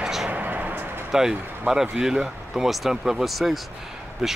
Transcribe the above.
Tá aí, maravilha. Tô mostrando para vocês. Deixa